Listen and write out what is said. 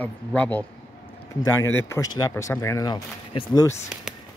Of rubble from down here. They pushed it up or something. I don't know. It's loose.